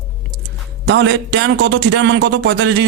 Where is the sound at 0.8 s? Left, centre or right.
Right.